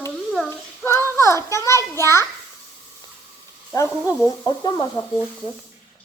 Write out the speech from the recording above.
그거 어떤 맛이야? 야, 그거 뭐, 어떤 맛이야, 고스?